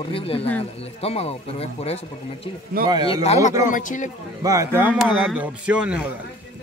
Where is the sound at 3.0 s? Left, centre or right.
Left.